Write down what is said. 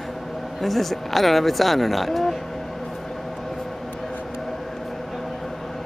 This is, I don't know if it's on or not.